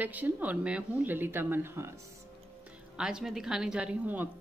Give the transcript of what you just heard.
Collection और मैं हूं ललिता मनहास। आज मैं दिखाने जा रही हूं।